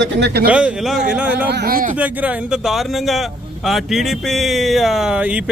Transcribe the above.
ఇలా ఇలా ఇలా బూత్ దగ్గర ఇంత దారుణంగా టీడీపీ ఈ.